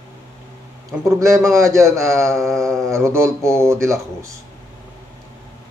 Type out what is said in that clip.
Ang problema nga dyan, Rodolfo de la Cruz.